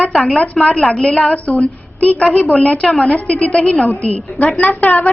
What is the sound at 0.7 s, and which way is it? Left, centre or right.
Speech, centre.